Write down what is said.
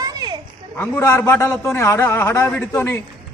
అంగుర ఆర్భాటాలతోని హడావిడితోని.